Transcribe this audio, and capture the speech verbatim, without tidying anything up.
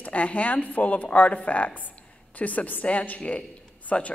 A handful of artifacts to substantiate such a